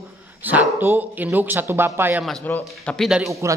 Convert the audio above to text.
Satu induk satu bapak ya Mas Bro. Tapi dari ukuran.